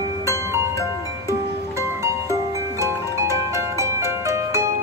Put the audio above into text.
(no speech)